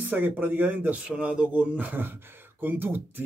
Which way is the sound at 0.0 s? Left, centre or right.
Right.